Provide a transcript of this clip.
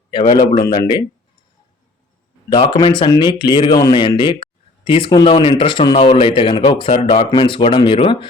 Available ఉందండి. Documents అన్నీ క్లియర్గా ఉన్నాయండి. తీసుకుందామని ఇంట్రెస్ట్ ఉన్న వాళ్ళు అయితే కనుక ఒకసారి డాక్యుమెంట్స్ కూడా మీరు.